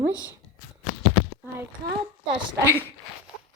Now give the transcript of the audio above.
Arkadaşlar.